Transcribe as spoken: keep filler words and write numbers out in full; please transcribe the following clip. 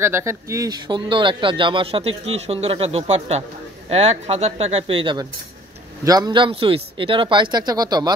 দেখেন কি সুন্দর একটা জামার সাথে কি সুন্দর একটা দোপাট্টা, এক হাজার টাকায় পেয়ে যাবেন। জমজম সুইস, এটারও প্রাইস থাকছে কত?